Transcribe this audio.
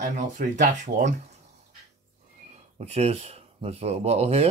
NO3-1, which is this little bottle here.